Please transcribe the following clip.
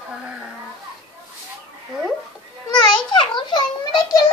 ไหนแขกรับเชิญไม่ได้กิน